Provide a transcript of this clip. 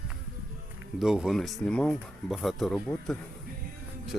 Довго не знімав, багато роботи.